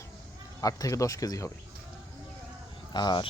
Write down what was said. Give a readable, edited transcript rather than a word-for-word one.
8 থেকে 10 কেজি হবে। আর